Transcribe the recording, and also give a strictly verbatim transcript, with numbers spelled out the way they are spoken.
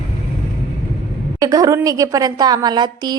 घरून निघेपर्यंत आम्हाला तीन.